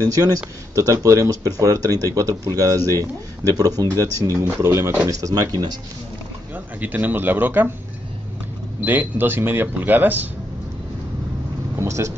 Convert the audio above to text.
Extensiones. Total podríamos perforar 34 pulgadas de profundidad sin ningún problema con estas máquinas. Aquí tenemos la broca de 2,5 pulgadas. Como ustedes